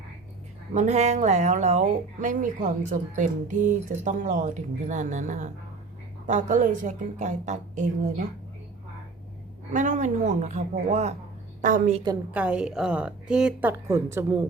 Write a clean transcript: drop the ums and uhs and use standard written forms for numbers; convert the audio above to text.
มันแห้งแล้วแล้วไม่มีความจำเป็นที่จะต้องรอถึงขนาดนั้นนะคะ ตาก็เลยใช้กรรไกรตัดเองเลยเนาะ ไม่ต้องเป็นห่วงนะคะ เพราะว่าตามีกรรไกรที่ตัดขนจมูก